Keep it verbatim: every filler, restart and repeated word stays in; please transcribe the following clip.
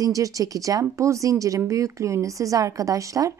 Zincir çekeceğim. Bu zincirin büyüklüğünü siz arkadaşlar